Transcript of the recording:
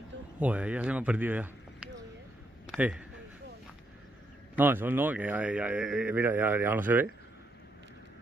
Joder, ya se me ha perdido ya. Sí. No, eso no, que ya, mira, ya no se ve.